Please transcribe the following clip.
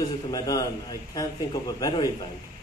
Visit to Medan, I can't think of a better event.